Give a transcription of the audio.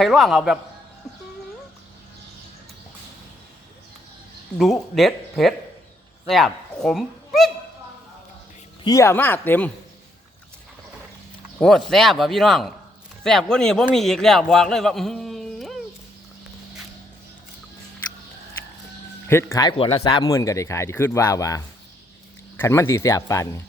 ลองเอาแบบ ดุเด็ดเผ็ดแซ่บขมปิ๊ด เพียมาเต็ม โคตรแซ่บอ่ะพี่น้องแซ่บกว่านี้บ่มีอีกแล้วบอกเลยว่า เฮ็ดขายขวดละ30,000ก็ได้ขายที่คิดว่า คันมันสิแซ่บปานนี้